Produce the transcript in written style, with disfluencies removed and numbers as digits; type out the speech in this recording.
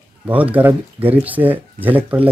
बहुत गरीब से झेलक पड़े।